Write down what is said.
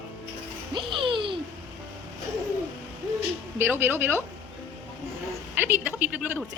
বেরো বেরো বেরো। আরে পিপ দেখো, পিঁপড়েগুলোকে ধরছে।